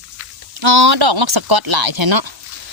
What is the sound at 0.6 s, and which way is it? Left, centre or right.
Speech, right.